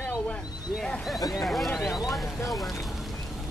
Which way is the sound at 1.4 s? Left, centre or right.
Centre.